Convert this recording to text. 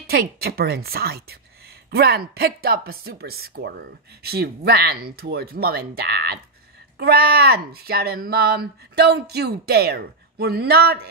Take Kipper inside. Gran picked up a SuperSquirter. She ran towards Mom and Dad. Gran, shouted Mom, don't you dare. We're not